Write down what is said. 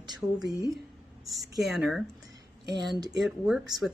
Toovey scanner, and it works with